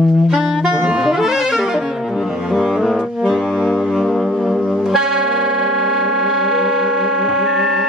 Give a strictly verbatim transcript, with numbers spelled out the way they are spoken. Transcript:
(no speech)